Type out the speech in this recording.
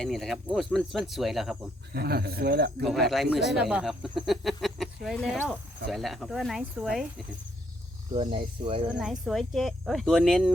นี่แหละครับโอ้มันสวยแล้วครับผม สวยแล้ว บอกว่าลายมือสวยครับ สวยแล้ว สวยแล้วครับ ตัวไหนสวย ตัวไหนสวย ตัวไหนสวยเจ๊เอ้ย ตัวเน้น